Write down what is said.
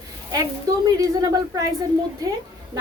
একদমই রিজনেবল প্রাইসের মধ্যে।